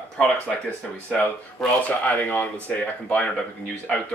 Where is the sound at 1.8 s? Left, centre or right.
Left.